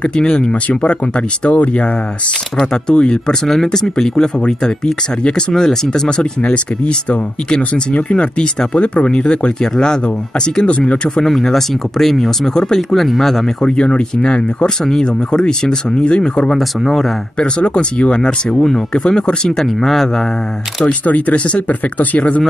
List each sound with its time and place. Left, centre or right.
0.3 s speech: left
1.5 s speech: left
3.0 s speech: left
3.6 s speech: centre
11.2 s speech: centre
13.7 s speech: left
16.4 s speech: centre
17.4 s speech: left
18.2 s speech: centre
18.9 s speech: left; by 20.2 s centre
20.8 s speech: left